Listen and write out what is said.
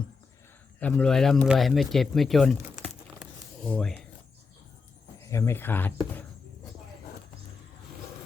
ร่ำรวยร่ำรวยไม่เจ็บไม่จน โอ้ย ยังไม่ขาด